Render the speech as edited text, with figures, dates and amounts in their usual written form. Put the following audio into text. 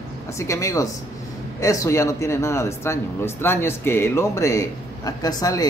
Así que amigos, eso ya no tiene nada de extraño. Lo extraño es que el hombre acá sale.